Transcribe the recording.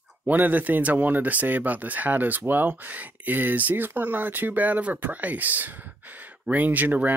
One of the things I wanted to say about this hat as well is these were not too bad of a price, ranging around.